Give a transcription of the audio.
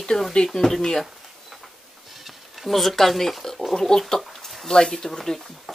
Бүйтіп үрдейтін дүние. Музыкальный, ұлттық былай бүйтіп үрдейтін.